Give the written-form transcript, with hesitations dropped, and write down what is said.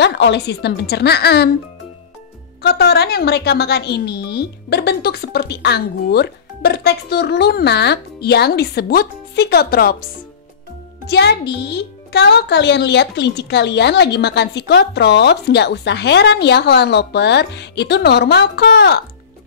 Oleh sistem pencernaan. Kotoran yang mereka makan ini berbentuk seperti anggur, bertekstur lunak yang disebut psikotrops. Jadi, kalau kalian lihat kelinci kalian lagi makan psikotrops, nggak usah heran ya Holland Loper, itu normal kok.